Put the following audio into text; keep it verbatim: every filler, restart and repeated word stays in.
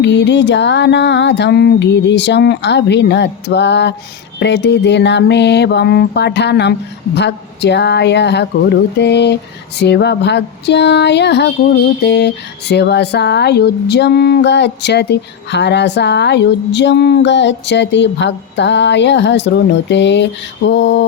గిరిజానాథం గిరిశం అభినత్వా ప్రతిదినమేవం పఠనం భక్త్యా యః కురుతే శివభక్త్యా యః కురుతే శివసాయుజ్యం గచ్చతి హరసాయుజ్యం గచ్చతి భక్తాయః శృణుతే. ఓ.